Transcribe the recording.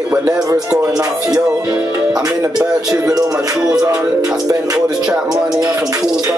Whenever it's going off, yo. I'm in the birches with all my jewels on. I spent all this trap money on some tools.